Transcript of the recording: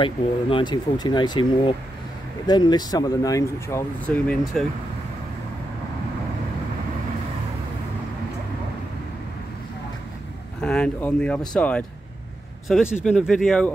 Great War, the 1914-18 war. It then lists some of the names, which I'll zoom into. And on the other side. So this has been a video.